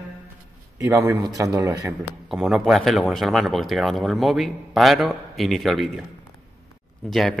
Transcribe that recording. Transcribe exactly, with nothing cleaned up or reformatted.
Y vamos a ir mostrando los ejemplos. Como no puedo hacerlo con una sola mano porque estoy grabando con el móvil, paro e inicio el vídeo. Ya he